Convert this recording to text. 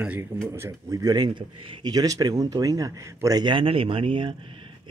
Así como, o sea, muy violento. Y yo les pregunto, venga, por allá en Alemania,